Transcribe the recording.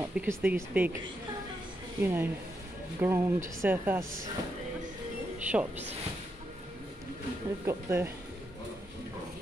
Because these big, you know, grande surface shops, they've got the